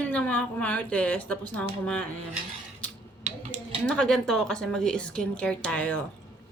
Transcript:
Yun lang, mga kumarites, tapos na ako kumain. Nakaganto kasi mag skincare tayo.